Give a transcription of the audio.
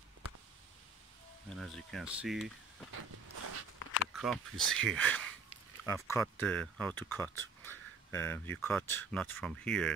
And as you can see, the cup is here. I've cut the how to cut. You cut not from here.